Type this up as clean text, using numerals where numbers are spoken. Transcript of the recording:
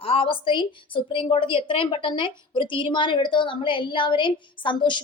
ആ അവസ്ഥയിൽ സുപ്രീം കോടതി എത്രയും പെട്ടെന്ന് ഒരു തീരുമാനം എടുത്തത് നമ്മളെ എല്ലാവരെയും.